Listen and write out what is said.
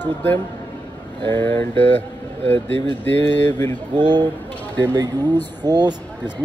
To them, and they will go, they may use force. This.